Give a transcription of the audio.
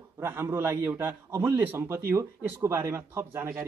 र हाम्रो लागि एउटा अमूल्य सम्पत्ति हो। यसको बारेमा थप जानकारी।